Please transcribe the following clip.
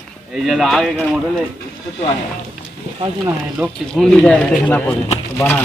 এই যে আগেকার মডেলে ছোট है। देखना पड़ेगा बना।